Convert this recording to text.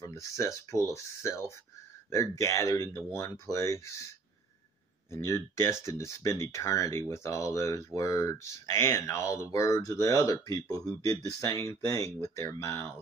From the cesspool of self. They're gathered into one place. And you're destined to spend eternity with all those words and all the words of the other people who did the same thing with their mouths.